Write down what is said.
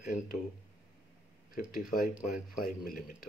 Into 55.5 millimeter.